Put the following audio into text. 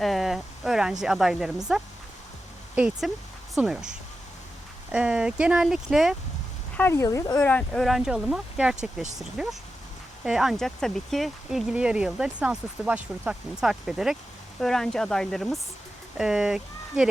öğrenci adaylarımıza eğitim sunuyor. Genellikle her yıl öğrenci alımı gerçekleştiriliyor. Ancak tabii ki ilgili yarı yılda lisansüstü başvuru takvimini takip ederek öğrenci adaylarımız